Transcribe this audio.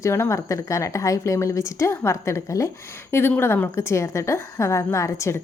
വേണം വറുത്തെടുക്കാനായിട്ട്. ഹൈ ഫ്ലെയിമിൽ വെച്ചിട്ട് വറുത്തെടുക്കല്ലേ. ഇതും കൂടെ നമുക്ക് ചേർത്തിട്ട് അതൊന്ന് അരച്ചെടുക്കാം.